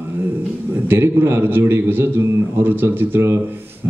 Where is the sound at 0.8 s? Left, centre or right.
Right.